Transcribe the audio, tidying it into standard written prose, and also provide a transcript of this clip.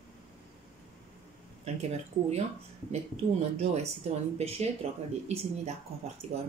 Anche Mercurio, Nettuno e Giove si trovano in Pesci retrogradi, i segni d'acqua particolarmente.